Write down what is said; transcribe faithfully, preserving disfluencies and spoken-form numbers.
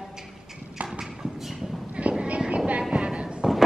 They came back at us.